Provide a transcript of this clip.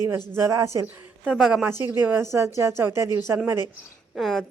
दिवस जर असेल तर बघा, मासिक दिवसाच्या चौथ्या दिवसांमध्ये.